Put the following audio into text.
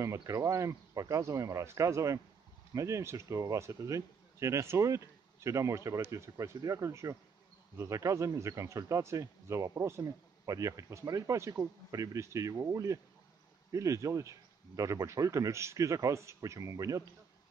Открываем, показываем, рассказываем. Надеемся, что вас это заинтересует. Всегда можете обратиться к Василию Яковлевичу за заказами, за консультацией, за вопросами, подъехать посмотреть пасеку, приобрести его ульи или сделать даже большой коммерческий заказ, почему бы нет.